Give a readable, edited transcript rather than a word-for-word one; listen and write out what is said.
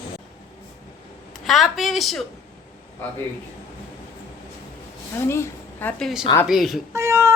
Happy Vishu. Happy Vishu. Avani, happy Vishu. Happy Vishu. അയ്യോ.